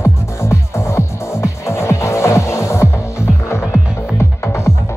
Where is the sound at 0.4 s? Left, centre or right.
Left.